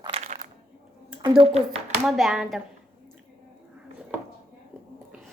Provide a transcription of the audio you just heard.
9 ama beğendim.